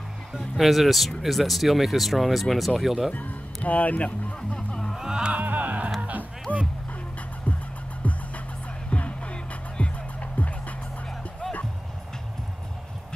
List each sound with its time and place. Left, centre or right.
0.6 s speech: centre
3.2 s speech: left
4.9 s music: centre
5.3 s music: right
6.5 s music: left